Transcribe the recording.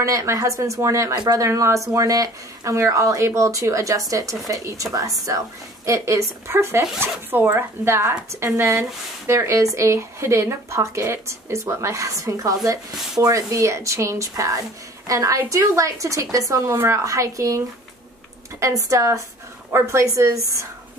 It, my husband's worn it, my brother-in-law's worn it, and we were all able to adjust it to fit each of us. So it is perfect for that. And then there is a hidden pocket, is what my husband calls it, for the change pad. And I do like to take this one when we're out hiking and stuff, or places.